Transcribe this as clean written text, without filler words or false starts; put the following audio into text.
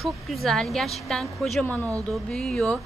Çok güzel. Gerçekten kocaman oldu. Büyüyor.